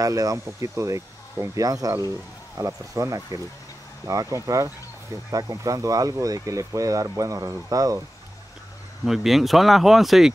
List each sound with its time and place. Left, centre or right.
0.0 s speech: right
9.0 s speech: centre